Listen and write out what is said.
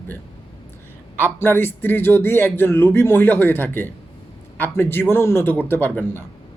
আপনার স্ত্রী যদি একজন লোভী মহিলা হয়ে থাকে, আপনি জীবনে উন্নত করতে পারবেন না।